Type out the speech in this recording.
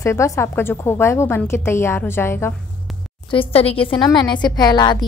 फिर बस आपका जो खोवा है वो बन के तैयार हो जाएगा। तो इस तरीके से ना मैंने इसे फैला दिया।